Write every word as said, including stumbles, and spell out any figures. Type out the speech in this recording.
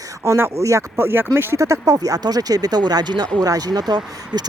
Ona jak, jak myśli, to tak powie, a to, że ciebie to urazi, no, urazi, no to już.